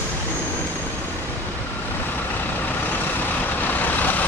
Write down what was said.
(no speech)